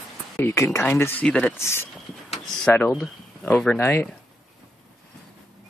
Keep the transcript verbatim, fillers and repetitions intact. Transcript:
You can kind of see that it's settled overnight.